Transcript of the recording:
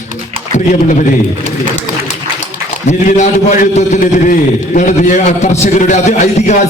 പ്രിയമുള്ളവരെ, നാടുവാഴിത്വത്തിനെതിരെ നടത്തിയ കർഷകരുടെ ഐതിഹാസിക.